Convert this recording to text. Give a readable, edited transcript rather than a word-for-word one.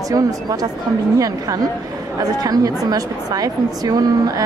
Funktionen des Roboters kombinieren kann. Also ich kann hier zum Beispiel zwei Funktionen